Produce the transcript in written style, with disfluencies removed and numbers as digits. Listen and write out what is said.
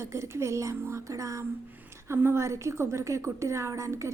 దగ్గరికి వెళ్ళాము. అక్కడ అమ్మవారికి కొబ్బరికాయ కొట్టి రావడానికి.